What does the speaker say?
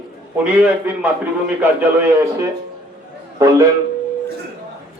উনিও একদিন মাতৃভূমি কার্যালয়ে এসে বললেন।